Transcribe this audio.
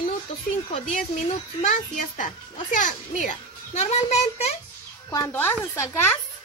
Minutos, 5, 10 minutos más, ya está. O sea, mira, normalmente cuando haces a gas,